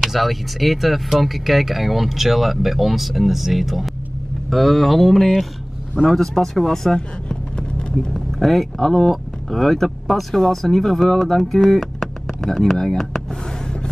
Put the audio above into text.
Gezellig iets eten, filmpje kijken en gewoon chillen bij ons in de zetel. Hallo meneer, mijn auto is pas gewassen. Hey, hallo, ruiten pas gewassen, niet vervuilen, dank u. Ik ga niet weg, hè.